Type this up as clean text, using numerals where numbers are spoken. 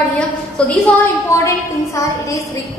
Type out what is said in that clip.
Here. So these all important things are it is required.